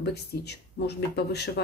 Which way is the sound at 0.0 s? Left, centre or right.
Left.